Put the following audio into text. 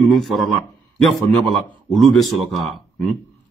Ninnu farala, i y'a faamuya b'a la, olu bɛ sɔrɔ ka.